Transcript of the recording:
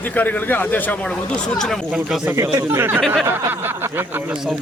ಅಧಿಕಾರಿಗಳಿಗೆ ಆದೇಶ ಮಾಡಬಹುದು, ಸೂಚನೆ.